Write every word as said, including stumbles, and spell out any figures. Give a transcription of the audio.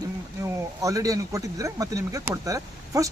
ನೀವು ಆಲ್ರೆಡಿ ನೀವು ಕೊಟ್ಟಿದ್ದರೆ ಮತ್ತೆ ನಿಮಗೆ ಕೊಡ್ತಾರೆ. ಫಸ್ಟ್.